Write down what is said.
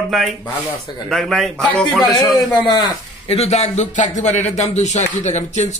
নাই, ভালো আছে গাড়ি, দাগ নাই, ভালো কন্ডিশন। মামা একটু দাগ দুগ থাকতে পারে, এটার দাম 280 টাকা, আমি চেঞ্জ।